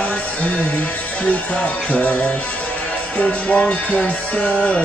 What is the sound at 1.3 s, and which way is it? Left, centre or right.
Music, left.